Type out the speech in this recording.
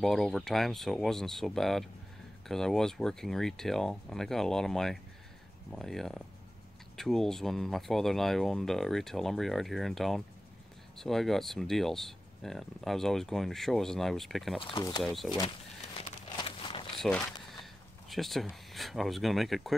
Bought over time, so it wasn't so bad because I was working retail and I got a lot of my tools when my father and I owned a retail lumberyard here in town. So I got some deals, and I was always going to shows and I was picking up tools as I went. So I was going to make it quick.